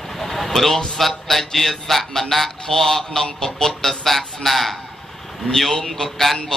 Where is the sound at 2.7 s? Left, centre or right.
Centre.